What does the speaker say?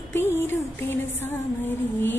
తీరు తెలుసా మరి.